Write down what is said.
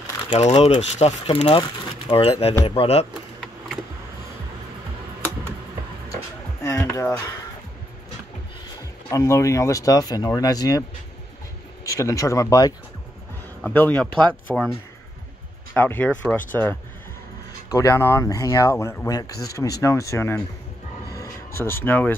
Got a load of stuff coming up, or that I brought up. And unloading all this stuff and organizing it. Just got in charge of my bike. I'm building a platform out here for us to go down on and hang out when because it's gonna be snowing soon, and so the snow is.